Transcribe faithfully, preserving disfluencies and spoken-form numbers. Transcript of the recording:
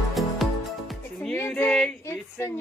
It's a new day, it's a